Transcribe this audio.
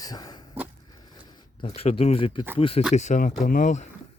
Так що, друзі, підписуйтеся на канал.